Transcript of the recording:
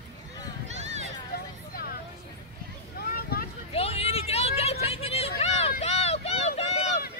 Go, Annie, go, go, take it in. Go, go, go, go!